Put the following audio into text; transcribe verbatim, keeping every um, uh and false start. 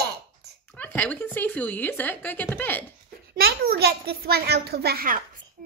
Okay, we can see if you'll use it. Go get the bed. Maybe we'll get this one out of the house.